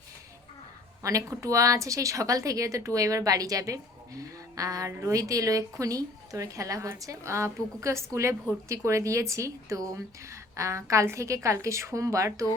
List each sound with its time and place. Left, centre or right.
1.2 s a woman's voice: right